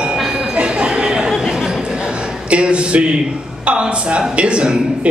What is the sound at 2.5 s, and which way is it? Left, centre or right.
Speech, right.